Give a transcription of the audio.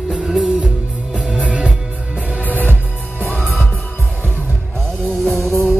To me. I don't wanna.